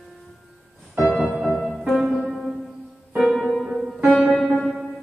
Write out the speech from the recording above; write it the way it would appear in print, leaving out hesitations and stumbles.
(no speech)